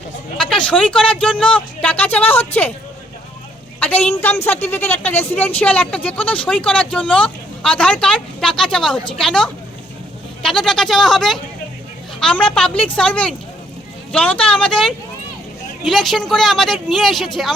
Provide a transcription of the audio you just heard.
একটা সই করার জন্য টাকা চাওয়া হচ্ছে, একটা ইনকাম সার্টিফিকেট, একটা রেসিডেন্সিয়াল, একটা যে কোনো সই করার জন্য আধার কার্ড, টাকা চাওয়া হচ্ছে। কেন কেন টাকা চাওয়া হবে? আমরা পাবলিক সার্ভেন্ট, জনতা আমাদের ইলেকশন করে আমাদের নিয়ে এসেছে।